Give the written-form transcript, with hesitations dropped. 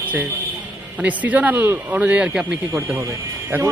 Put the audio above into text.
মানে সিজনাল অনুযায়ী আর কি আপনি কি করতে হবে। এখন।